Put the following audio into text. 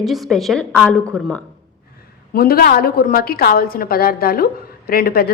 Veg special aloo kurma. ముందుగా ఆలూ కుర్మాకి కావాల్సిన పదార్థాలు: 2 పెద్ద